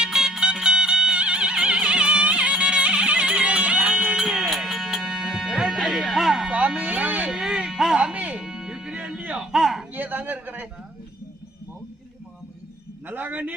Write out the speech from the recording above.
சுவாமி, சுவாமி, இருக்கிறியா இல்லையா? இங்கே தாங்க இருக்கிறேன். நல்லாங்கண்ணி.